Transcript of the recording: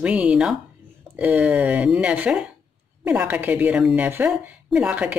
زوينة. النافع، ملعقة كبيرة من النافع، ملعقة.